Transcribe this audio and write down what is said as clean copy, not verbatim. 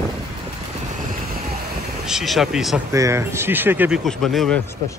शीशा पी सकते हैं, शीशे के भी कुछ बने हुए हैं स्पेशल।